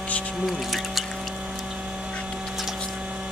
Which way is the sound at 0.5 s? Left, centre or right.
Centre.